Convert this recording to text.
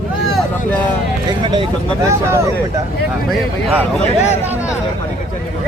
आज आपल्या एक मिनिट, एक संगमनेर शहरामध्ये हा, ओके. नगरपालिकेच्या.